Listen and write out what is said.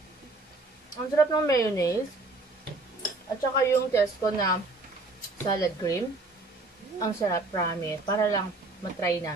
Ang sarap ng mayonnaise. At saka yung Tesco na salad cream. Ang sarap, promise. Para lang matry na.